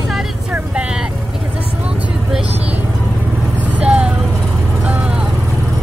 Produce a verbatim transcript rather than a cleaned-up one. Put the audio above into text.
Decided to turn back because it's a little too bushy. So, um,